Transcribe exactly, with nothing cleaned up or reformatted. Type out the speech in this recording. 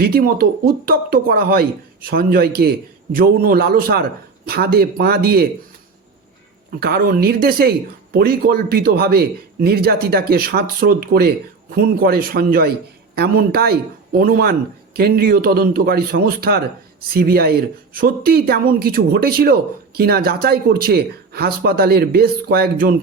রীতিমতো উত্তপ্ত করা হয় সঞ্জয়কে। যৌন লালসার ফাঁদে পা দিয়ে কারো নির্দেশেই পরিকল্পিতভাবে নির্যাতিতাকে শ্বাসরোধ করে খুন করে সঞ্জয়, এমনটাই অনুমান কেন্দ্রীয় তদন্তকারী সংস্থার সিবিআইয়ের। সত্যিই তেমন কিছু ঘটেছিল কিনা যাচাই করছে হাসপাতালের বেশ কয়েকজন।